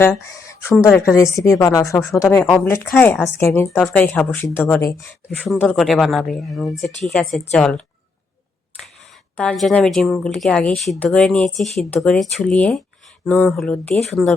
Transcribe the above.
সুন্দর একটা রেসিপি বানাও, সবসময় তো আমি অমলেট খাই, আজকে আমি তরকারি খাবো সিদ্ধ করে, তুমি সুন্দর করে বানাবে। আমি বলছি ঠিক আছে চল। তার জন্য আমি ডিমগুলিকে আগেই সিদ্ধ করে নিয়েছি। সিদ্ধ করে ছুলিয়ে নুন হলুদ দিয়ে সুন্দর।